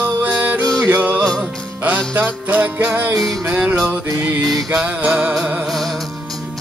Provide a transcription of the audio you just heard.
えるよ、温かいメロディーが。